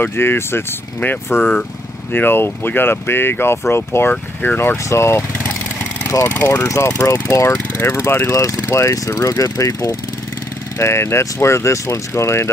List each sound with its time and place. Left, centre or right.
0.0 s speech: left
2.1 s speech: left
4.1 s speech: left
4.8 s speech: left
6.2 s speech: left
6.7 s speech: left
10.8 s speech: left